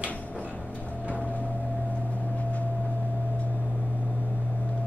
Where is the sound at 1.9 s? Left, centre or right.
Left.